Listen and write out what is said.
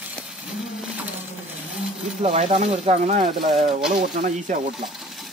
வீட்டில் வயதானவங்க இருக்காங்கன்னா இதில் உழவு ஓட்டினோன்னா ஈஸியாக ஓட்டலாம்.